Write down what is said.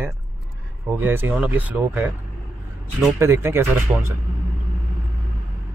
हो गया AC on. अब ये स्लोप है, स्लोप पे देखते हैं कैसा रिस्पॉन्स है।